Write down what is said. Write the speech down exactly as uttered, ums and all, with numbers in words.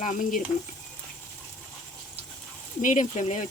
அமுங்கி இருக்கணும். மீடியம் ஃப்ளேம்லேயே.